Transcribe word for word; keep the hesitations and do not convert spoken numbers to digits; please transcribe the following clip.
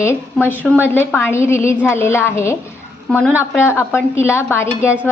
मशरूममधले पाणी रिलीज झालेलं आहे, म्हणून आप आपण तिला बारीक गॅसवर.